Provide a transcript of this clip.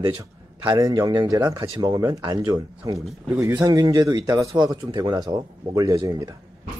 되죠. 다른 영양제랑 같이 먹으면 안 좋은 성분. 그리고 유산균제도 이따가 소화가 좀 되고 나서 먹을 예정입니다.